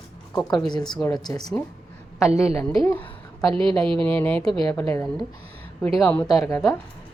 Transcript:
Cooker whistles కూడా వచ్చేసినాయి. పల్లీలండి, పల్లీలు అవి నేనైతే వేపలేదండి, విడిగా అమ్ముతారు కదా.